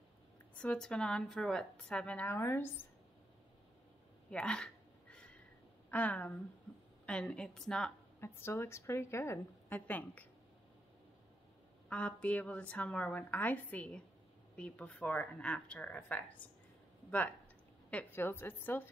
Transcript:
So it's been on for what, 7 hours? Yeah. And it's not, it still looks pretty good, I think. I'll be able to tell more when I see the before and after effect, but it still